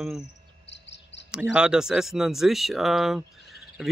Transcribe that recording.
Ja, das Essen an sich, wie